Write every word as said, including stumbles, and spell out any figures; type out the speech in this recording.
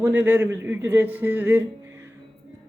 Abonelerimiz ücretsizdir.